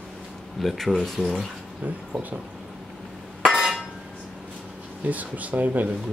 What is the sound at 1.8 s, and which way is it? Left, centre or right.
Speech, right.